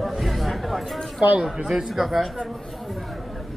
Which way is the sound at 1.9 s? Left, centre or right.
Centre.